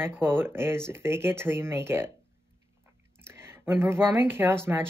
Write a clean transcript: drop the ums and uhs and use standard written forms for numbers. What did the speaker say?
My quote is, "Fake it till you make it." When performing chaos magic,